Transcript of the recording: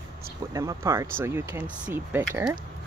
Let's put them apart so you can see better.